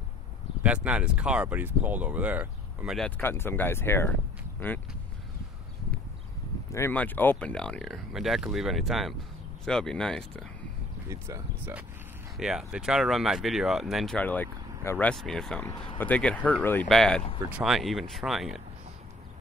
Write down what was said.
That's not his car, but he's pulled over there. But my dad's cutting some guy's hair, right? There ain't much open down here. My dad could leave any time. So it'll be nice to pizza and stuff. Yeah, they try to run my video out and then try to like arrest me or something. But they get hurt really bad for even trying it.